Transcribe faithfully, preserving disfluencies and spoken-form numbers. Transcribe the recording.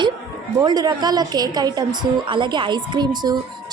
బోల్డ్ రకాల cake items, అలాగే ice creams.